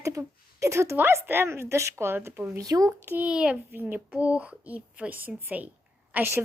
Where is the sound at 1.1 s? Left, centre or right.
Right.